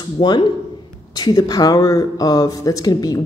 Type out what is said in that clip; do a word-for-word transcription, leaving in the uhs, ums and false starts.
one to the power of, that's going to be